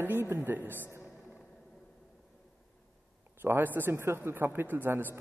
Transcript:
Liebende ist. So heißt es im vierten Kapitel seines